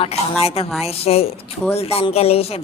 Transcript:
খালাই তো ভাই সেই সুলতানকে নিয়ে এসে।